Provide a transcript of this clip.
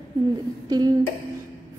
Till.